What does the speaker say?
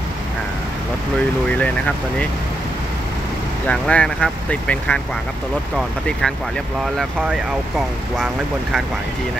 รถลุยๆเลยนะครับตัวนี้ อย่างแรกนะครับ ติดเป็นคานขวางกับตัวรถก่อนพอติดคานขวางเรียบร้อยแล้วค่อยเอากล่องวางไว้บนคานขวางอีกทีนะ